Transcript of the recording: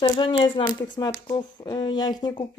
Szczerze nie znam tych smaczków, ja ich nie kupiłam.